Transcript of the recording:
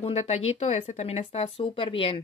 Algún detallito, este también está súper bien.